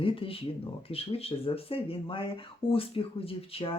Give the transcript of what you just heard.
Жінок. І швидше за все він має успіх у дівчат.